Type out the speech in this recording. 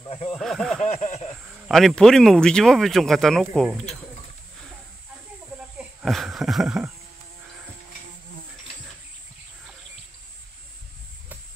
아니, 버리면 우리 집 앞에 좀 갖다 놓고.